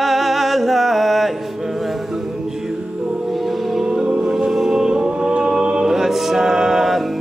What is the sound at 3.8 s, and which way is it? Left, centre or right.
Music, right.